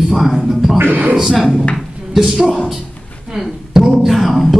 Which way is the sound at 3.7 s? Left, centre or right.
Centre.